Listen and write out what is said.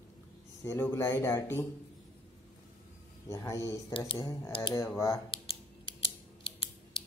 सेलो glide RT, यहाँ ये इस तरह से है। अरे वाह।